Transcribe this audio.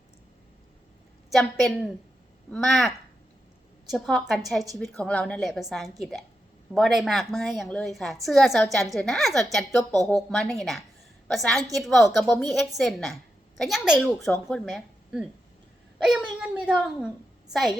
จำเป็นมากเฉพาะการใช้ชีวิตของเรานั่นแหละภาษาอังกฤษอะบ่ได้มากมายอย่างเลยค่ะ เชื่อสาวจันเถอะนะสาวจันจบป.6 มานี่นะภาษาอังกฤษเว้าก็บ่มี accent น่ะก็ยังได้ลูกสองคนแหมก็ยังมีเงินมีทองใส่